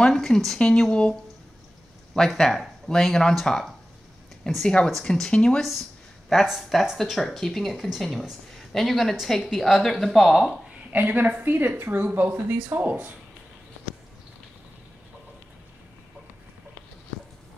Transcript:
One continual, like that, laying it on top. And see how it's continuous? That's the trick, keeping it continuous. Then you're going to take the ball, and you're going to feed it through both of these holes.